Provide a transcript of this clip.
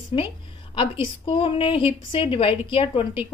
इसमें। अब इसको हमने हिप से डिवाइड किया 20 को।